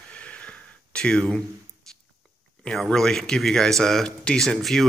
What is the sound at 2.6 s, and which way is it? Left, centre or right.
Speech, centre.